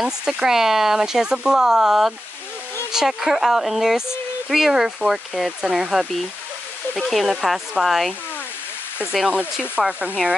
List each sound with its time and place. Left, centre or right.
0.0 s speech: centre
9.8 s speech: right